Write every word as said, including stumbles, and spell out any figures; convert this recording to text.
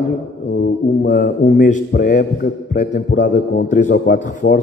Uma, um mês de pré-época, pré-temporada com três ou quatro reforços.